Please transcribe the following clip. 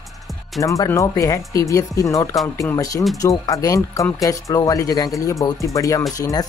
Number 9 पे है TVS की note counting machine, जो again come cash flow वाली जगह के लिए बहुत ही बढ़िया मशीन है।